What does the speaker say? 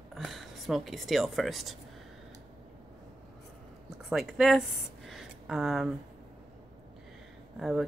Smoky Steel first. Looks like this. I will